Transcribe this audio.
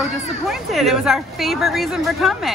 Disappointed. It was our favorite reason for coming.